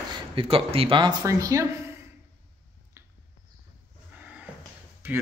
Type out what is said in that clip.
We've got the bathroom here.